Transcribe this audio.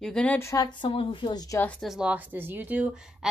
You're going to attract someone who feels just as lost as you do.